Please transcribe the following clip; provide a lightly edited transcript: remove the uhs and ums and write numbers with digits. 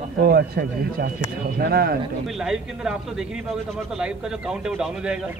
ও अच्छा, চা খেতে হবে। ना ना, लाइव के अंदर आप तो देख ही नहीं पाओगे, तुम्हारा तो लाइव का जो काउंट है वो डाउन हो जाएगा।